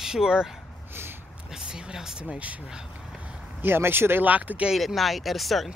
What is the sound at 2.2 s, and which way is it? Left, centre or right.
Speech, right.